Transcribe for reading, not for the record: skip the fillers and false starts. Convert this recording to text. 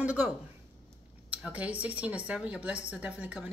On the go. Okay, 16 to 7, your blessings are definitely coming.